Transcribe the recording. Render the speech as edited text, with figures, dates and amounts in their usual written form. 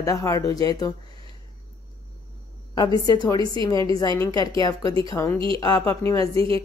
ज़्यादा हार्ड हो जाए तो। अब इससे थोड़ी सी मैं डिज़ाइनिंग करके आपको दिखाऊंगी। आप अपनी मर्ज़ी के।